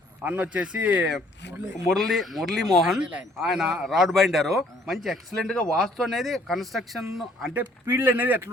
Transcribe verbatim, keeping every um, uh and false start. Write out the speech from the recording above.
అన్న వచ్చేసి మురళి మురళీ మోహన్, ఆయన రాడ్ బైండరు. మంచి ఎక్సలెంట్గా వాస్తు అనేది కన్స్ట్రక్షన్ అంటే ఫీల్డ్ అనేది ఎట్లా.